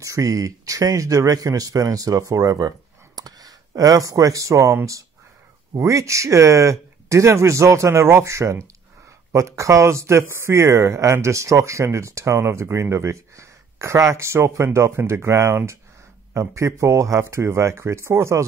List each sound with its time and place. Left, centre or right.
0.0 s a man's voice: right
5.8 s speech: right